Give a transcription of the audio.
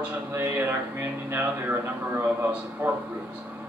Fortunately, in our community now, there are a number of support groups.